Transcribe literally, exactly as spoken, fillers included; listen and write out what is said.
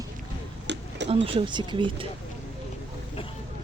А ну ще оці квіти.